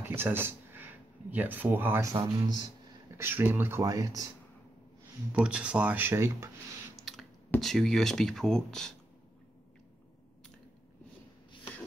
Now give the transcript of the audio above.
It says, yeah, 4 high fans, extremely quiet, butterfly shape, 2 USB ports.